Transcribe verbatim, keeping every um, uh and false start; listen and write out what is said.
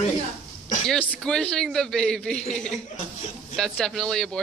You're squishing the baby. That's definitely a boy.